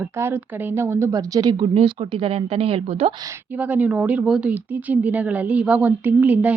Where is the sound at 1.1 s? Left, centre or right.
Right.